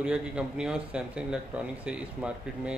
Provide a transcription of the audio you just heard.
Korea की company और Samsung electronics से इस मार्केट में।